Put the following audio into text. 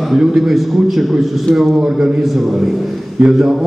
Ljudima iz kuće koji su sve ovo organizovali, jer da